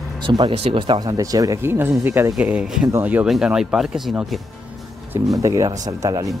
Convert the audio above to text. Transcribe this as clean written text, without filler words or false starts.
Es un parquecito que está bastante chévere aquí. No significa de que donde yo venga no hay parque, sino que simplemente quería resaltar la limpieza.